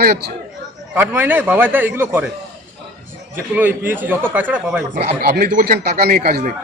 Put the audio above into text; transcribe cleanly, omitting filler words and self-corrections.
যাচ্ছে। কাটমানি নেয়, বাবাই দা এগুলো করে, যে কোনো এই পিএইচই যত কাছড়া বাবাই। আপনি তো বলছেন টাকা নিয়ে কাজ নেই।